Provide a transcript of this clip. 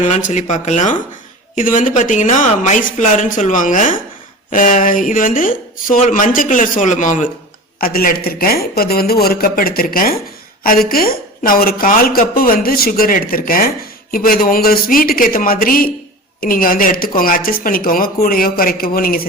பண்ணலாம்னு சொல்லி பார்க்கலாம். இது வந்து பார்த்தீங்கன்னா மைஸ் ஃப்ளார்னு சொல்லுவாங்க. இது வந்து மஞ்சள் கலர் சோள மாவு அதில் எடுத்திருக்கேன். இப்போ அது வந்து ஒரு கப் எடுத்திருக்கேன். அதுக்கு நான் ஒரு 1/4 கப்பு வந்து சுகர் எடுத்திருக்கேன். இப்போ இது உங்கள் ஸ்வீட்டுக்கு ஏற்ற மாதிரி நீங்கள் வந்து எடுத்துக்கோங்க, அட்ஜஸ்ட் பண்ணிக்கோங்க, கூடயோ குறைக்கவோ நீங்கள்.